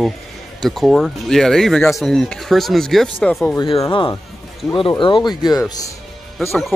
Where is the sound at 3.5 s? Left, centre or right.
Centre.